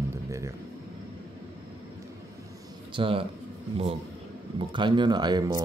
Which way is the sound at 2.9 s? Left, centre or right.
Right.